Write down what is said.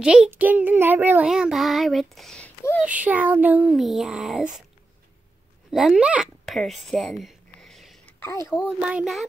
Jake and the Neverland Pirates. You shall know me as the map person. I hold my map.